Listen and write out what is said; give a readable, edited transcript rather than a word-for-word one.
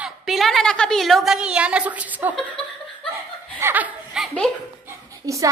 Pila na nakabilog ang iya na suksok. Be, isa.